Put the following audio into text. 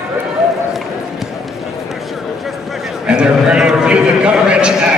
And they're going to review the gut wrench.